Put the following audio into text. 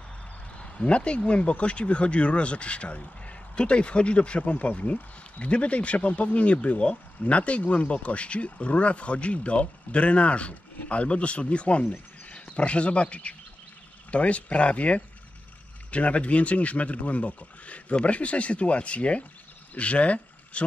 Na tej głębokości wychodzi rura z oczyszczalni. Tutaj wchodzi do przepompowni. Gdyby tej przepompowni nie było, na tej głębokości rura wchodzi do drenażu albo do studni chłonnej. Proszę zobaczyć. To jest prawie, czy nawet więcej niż metr głęboko. Wyobraźmy sobie sytuację, że są